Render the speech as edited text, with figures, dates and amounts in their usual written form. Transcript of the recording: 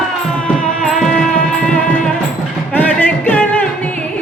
அடைக்கலம் நீ.